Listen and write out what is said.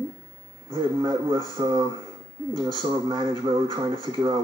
Had met with some of management. We were trying to figure out